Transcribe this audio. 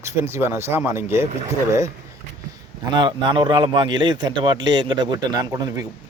எக்ஸ்பென்சிவான சாமான் இங்கே விற்கிறவ. நான் ஒரு நாளும் வாங்கியில. இது தண்டை பாட்டிலே எங்கிட்ட வீட்டை நான் கொண்டு வந்து.